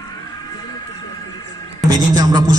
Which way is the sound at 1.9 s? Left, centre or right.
Centre.